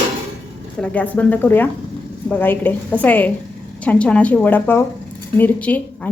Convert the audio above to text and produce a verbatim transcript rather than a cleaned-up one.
चला, गॅस बंद करूया. बघा इकडे कसं आहे, छान छान असे वडापाव, मिरची आणि.